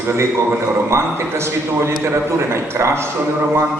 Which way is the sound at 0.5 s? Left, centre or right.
Right.